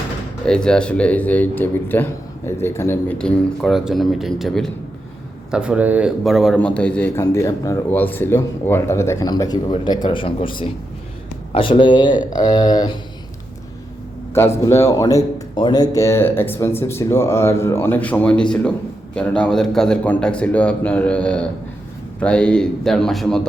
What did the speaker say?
এই যে আসলে এই যে এই টেবিলটা, এই যে এখানে মিটিং করার জন্য মিটিং টেবিল। তারপরে বরাবরের মতো এই যে এখান দিয়ে আপনার ওয়াল ছিল, ওয়ালটারে দেখেন আমরা কীভাবে ডেকোরেশন করছি। আসলে কাজগুলো অনেক অনেক এক্সপেন্সিভ ছিল আর অনেক সময় নিয়েছিল, কেননা আমাদের কাজের কন্ট্রাক্ট ছিল আপনার প্রায় 1.5 মাসের মতো।